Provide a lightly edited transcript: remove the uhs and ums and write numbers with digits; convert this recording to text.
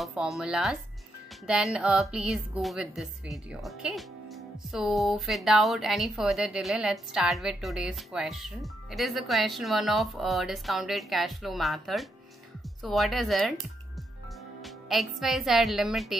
formulas, then please go with this video, okay? So without any further delay, let's start with today's question. It is the question one of discounted cash flow method. So what is it? XYZ Limited.